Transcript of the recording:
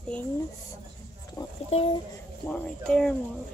Things. More over there, more right there, more over